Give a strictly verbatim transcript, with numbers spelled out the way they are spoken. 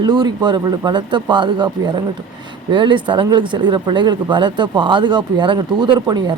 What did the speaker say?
கல்லூரிக்கு போகிற பிள்ளை பலத்த பாதுகாப்பு இறங்கட்டும். வேலை ஸ்தலங்களுக்கு செல்கிற பிள்ளைகளுக்கு பலத்த பாதுகாப்பு இறங்க, தூதர் பணி.